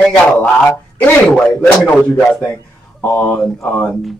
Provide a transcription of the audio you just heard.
Ain't gotta lie. Anyway, let me know what you guys think on.